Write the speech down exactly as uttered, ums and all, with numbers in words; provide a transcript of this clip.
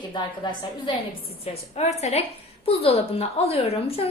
Arkadaşlar, üzerine bir streç örterek buzdolabına alıyorum. Şöyle.